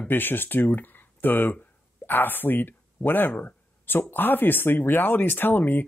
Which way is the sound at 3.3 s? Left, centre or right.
Left.